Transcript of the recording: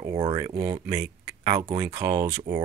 or it won't make outgoing calls, or